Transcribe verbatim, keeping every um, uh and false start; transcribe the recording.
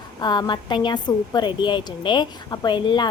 മത്തങ്ങ soup ready ആയിട്ടുണ്ട്. അപ്പോൾ എല്ലാ.